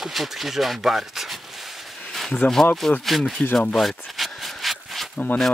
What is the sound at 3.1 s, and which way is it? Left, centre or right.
Speech, centre.